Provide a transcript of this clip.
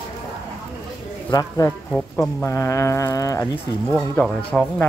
รักแรกพบก็มา อันนี้สีม่วงนี่ดอกอะไรช้องนา